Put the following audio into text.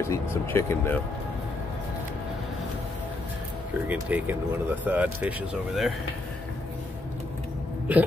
He's eating some chicken now. Jurgen taking one of the thawed fishes over there.